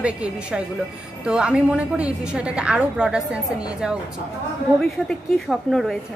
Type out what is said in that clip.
কি এই বিষয়গুলো। তো আমি মনে করি এই বিষয়টাকে আরও ব্রডার সেন্সে নিয়ে যাওয়া উচিত। ভবিষ্যতে কি স্বপ্ন রয়েছে?